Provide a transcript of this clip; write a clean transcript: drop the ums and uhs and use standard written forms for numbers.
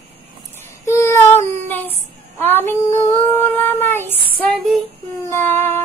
Lunes, aming ulam ay sardinas.